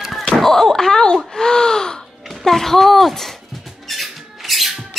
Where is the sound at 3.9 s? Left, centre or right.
Centre.